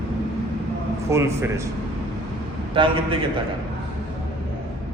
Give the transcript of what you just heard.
Full fresh. টাঙ্গির দিকে তাকান।